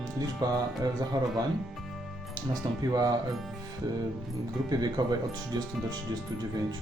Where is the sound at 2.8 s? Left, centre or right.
Right.